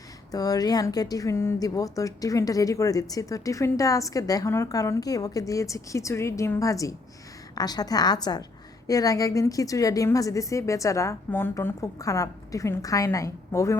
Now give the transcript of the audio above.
তো রিহানকে টিফিন দিব, তো টিফিনটা রেডি করে দিচ্ছি। তো টিফিনটা আজকে দেখানোর কারণ কি, ওকে দিয়েছি খিচুড়ি, ডিম ভাজি আর সাথে আচার। এর আগে একদিন খিচুড়ি আর ডিম ভাজি দিছি, বেচারা মন টন খুব খারাপ, টিফিন খায় নাই, অভিমান।